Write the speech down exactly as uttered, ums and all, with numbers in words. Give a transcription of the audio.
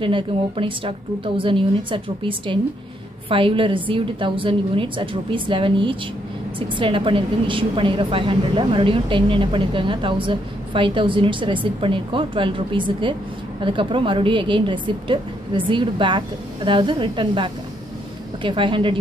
என்ன இருக்குங்க opening stock two thousand units at rupees ten ஃபைவ்ல received thousand units at rupees eleven each சிக்ஸில் என்ன பண்ணியிருக்காங்க இஷ்யூ பண்ணிக்கிறோம் ஃபைவ் ஹண்ட்ரடில் மறுபடியும் டென் என்ன பண்ணியிருக்காங்க thousand five thousand units receipt பண்ணியிருக்கோம் டுவெல் ருபீஸுக்கு அதுக்கப்புறம் மறுபடியும் again receipt received back அதாவது return back okay five hundred.